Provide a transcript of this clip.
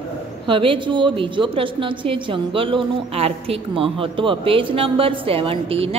હવે જુઓ, બીજો પ્રશ્ન છે જંગલોનું આર્થિક મહત્વ, પેજ નંબર 79.